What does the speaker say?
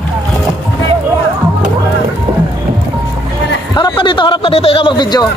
Harap ka dito, ikaw mag-video.